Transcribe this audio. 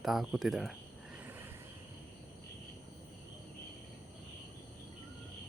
ಕೂತಿದ್ದಾಳೆ.